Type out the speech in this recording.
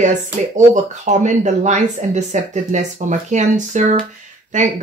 Seriously overcoming the lies and deceptiveness from a Cancer. Thank